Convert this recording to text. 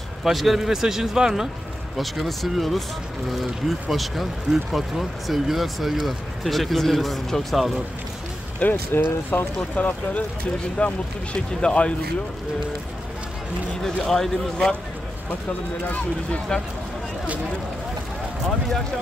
Başkana bir mesajınız var mı? Başkanı seviyoruz. Büyük başkan, büyük patron. Sevgiler, saygılar. Herkese iyi Teşekkür ederiz. bayramlar. Çok sağ olun. Evet, Samsunspor taraftarı tribünden mutlu bir şekilde ayrılıyor. Yine bir ailemiz var. Bakalım neler söyleyecekler. Gelelim. Abi iyi akşamlar.